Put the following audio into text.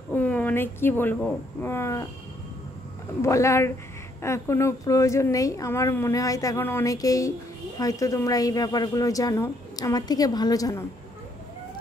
মানে কি বলবো, বলার কোনো প্রয়োজন নেই আমার মনে হয়। তখন অনেকেই হয়তো তোমরা এই ব্যাপারগুলো জানো, আমার থেকে ভালো জানো।